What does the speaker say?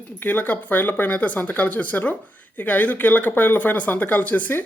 కీలక ఫైళ్ల పైన అయితే సంతకాలు చేశారు. ఇక 5 కీలక ఫైళ్ల పైన సంతకాలు చేసి.